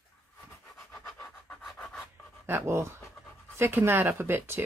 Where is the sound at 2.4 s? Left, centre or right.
Right.